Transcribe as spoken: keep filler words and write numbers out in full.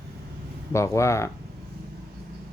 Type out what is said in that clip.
บอกว่า